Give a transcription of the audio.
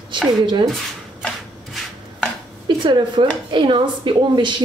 Çevirin. Bir tarafı en az bir 15-20